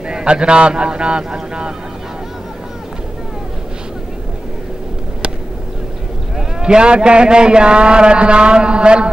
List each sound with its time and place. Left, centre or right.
0.1 s a man's voice: right
6.3 s a man's voice: right